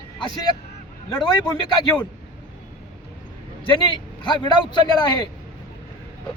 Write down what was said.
अशी एक लढवई भूमिका घेऊन ज्यांनी हा विडा उचललेला आहे.